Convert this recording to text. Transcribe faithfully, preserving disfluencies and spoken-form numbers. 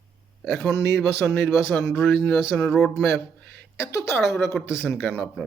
এখন নির্বাচন নির্বাচন নির্বাচনের রোড ম্যাপ, এত তাড়াহুড়া করতেছেন কেন আপনারা?